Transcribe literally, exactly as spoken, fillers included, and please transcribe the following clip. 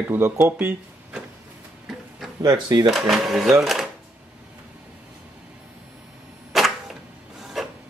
To the copy. Let's see the print result.